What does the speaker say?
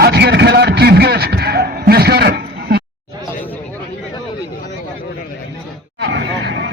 আজকের খেলার chief guest mister.